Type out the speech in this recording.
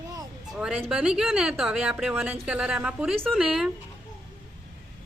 Orange બની ગયો ને? તો હવે આપણે ઓરેન્જ કલર આમાં પૂરીશું ને.